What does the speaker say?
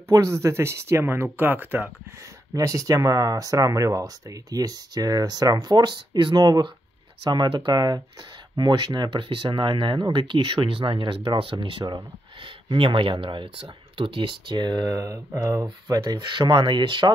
Пользоваться этой системой, ну как так? У меня система SRAM Rival стоит. Есть SRAM Force из новых, самая такая мощная, профессиональная. Ну, какие еще, не знаю, не разбирался, мне все равно. Мне моя нравится. Тут есть в Shimano есть.